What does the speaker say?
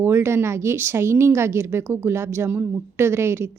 Golden ಆಗಿ shining ಆಗಿರಬೇಕು ಗುಲಾಬ್ ಜಾಮೂನ್ ಮುಟ್ಟಿದ್ರೆ ಈ ರೀತಿ.